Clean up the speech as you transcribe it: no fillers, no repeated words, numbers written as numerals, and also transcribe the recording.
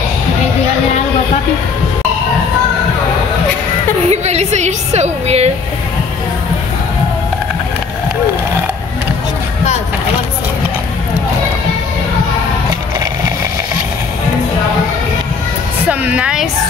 Okay, dígale algo a papi. Melissa, you're so weird. Some nice